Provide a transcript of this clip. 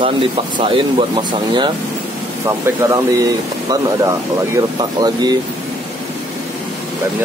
Dipaksain buat masangnya sampai kadang ditekan ada lagi retak lagi, lemnya.